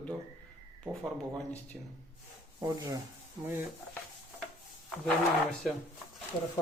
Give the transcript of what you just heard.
До пофарбування стін. Отже, ми займаємося.